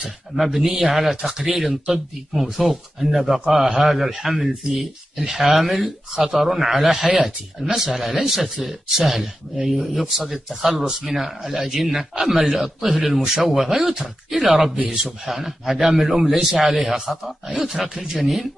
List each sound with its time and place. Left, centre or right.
0.4 s speech: centre
17.8 s speech: centre
18.2 s speech: centre